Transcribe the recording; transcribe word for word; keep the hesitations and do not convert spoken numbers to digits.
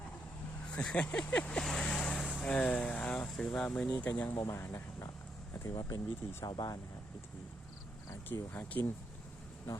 เออเอาถือว่ามื้อนี้ก็ยังบ่มานะครับเนาะก็ถือว่าเป็นวิถีชาวบ้านนะครับ วิถี หากิวหากิน เนาะ